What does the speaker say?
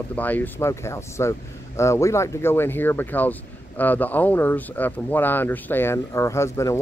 The Bayou Smokehouse. So we like to go in here because the owners, from what I understand, are husband and